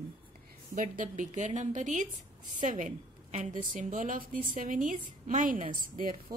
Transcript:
But the bigger number is 7 and the symbol of this 7 is minus. Therefore,